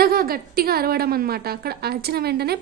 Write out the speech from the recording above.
గట్టిగా అరవడం అనమాట. అక్కడ అరిచిన వెంటనే.